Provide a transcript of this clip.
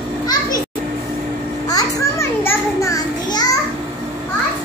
आज हम अंडा बना दिया। आज।